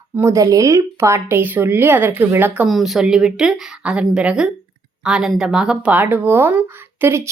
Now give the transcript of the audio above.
முதலில் பாட்டை சொல்லி அதற்கு விளக்கமும் சொல்லிவிட்டு அதன் பிறகு ஆனந்தமாக பாடுவோம்.